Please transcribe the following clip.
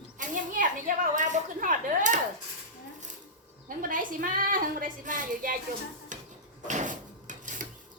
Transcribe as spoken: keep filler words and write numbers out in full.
อันเงียบๆนี่อย่าว่าว่าบ่ขึ้นฮอดเด้อ ถึงบ่ได้สิมาถึงบ่ได้สิมาอยู่ยายจม